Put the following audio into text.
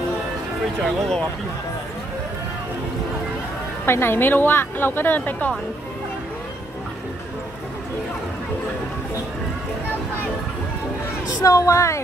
飛象嗰個話邊唔得啊？ ไปไหนไม่รู้อะเราก็เดินไปก่อน Snow White.